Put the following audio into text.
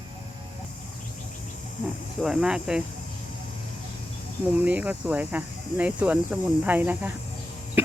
สวยมากเลย มุมนี้ก็สวยค่ะ ในสวนสมุนไพรนะคะ